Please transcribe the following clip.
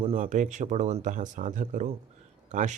ಅಪೇಕ್ಷೆ ಪಡುವಂತಹ ಸಾಧಕರು ಕಾಶಿ.